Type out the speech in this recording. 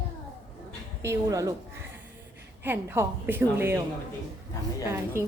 ปิวเหรอลูก แผ่นทองปิวเร็ว เอาไปทิ้ง ถังขยะ ทิ้ง